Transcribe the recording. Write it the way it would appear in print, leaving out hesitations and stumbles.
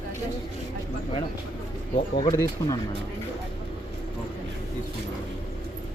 Madam, ఒకటి తీసుకున్నాను madam. Okay, తీసుకున్నాను.